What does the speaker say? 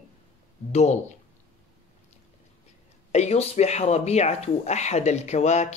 دۆڵ. أن يصبح ربيعة أحد الكواكب.